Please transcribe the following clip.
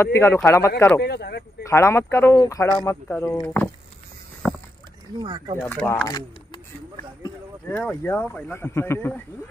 मत करो, खड़ा मत करो, खड़ा मत करो, खड़ा मत करो। क्या बात। ए भैया, पहिला कच्चा है.